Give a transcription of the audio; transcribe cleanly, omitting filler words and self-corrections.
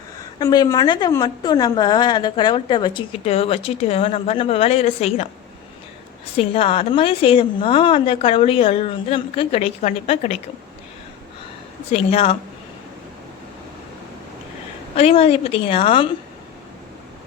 நம்முடைய மனதை மட்டும் நம்ம அந்த கடவுள்கிட்ட வச்சுட்டு நம்ம நம்ம வேலைகளை செய்யலாம். சரிங்களா? அது மாதிரி செய்தோம்னா அந்த கடவுளுடைய அருள் வந்து நமக்கு கிடைக்கும், கண்டிப்பாக கிடைக்கும். சரிங்களா? அதே மாதிரி பார்த்திங்கன்னா.